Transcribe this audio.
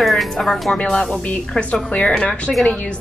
Thirds of our formula will be crystal clear, and I'm actually going to use